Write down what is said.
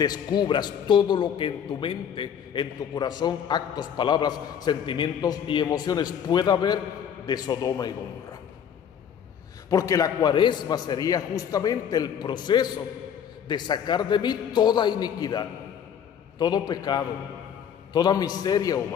Descubras todo lo que en tu mente, en tu corazón, actos, palabras, sentimientos y emociones pueda haber de Sodoma y Gomorra. Porque la Cuaresma sería justamente el proceso de sacar de mí toda iniquidad, todo pecado, toda miseria humana.